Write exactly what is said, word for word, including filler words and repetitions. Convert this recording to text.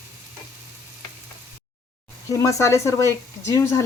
हे मसाले सर्व एक जीव झाले.